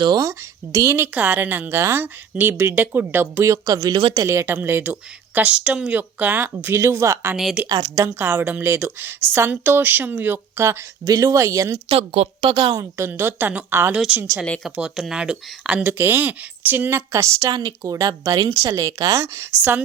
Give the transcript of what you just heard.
దీని కారణంగా నీ బిడ్డకు డబ్బు యొక్క విలువ తెలియటం లేదు, కష్టం యొక్క విలువ అనేది అర్థం కావడం లేదు, సంతోషం యొక్క విలువ ఎంత గొప్పగా ఉంటుందో తను ఆలోచించలేకపోతున్నాడు. అందుకే చిన్న కష్టాన్ని కూడా భరించలేక.